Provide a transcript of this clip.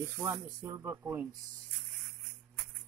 This one is silver coins.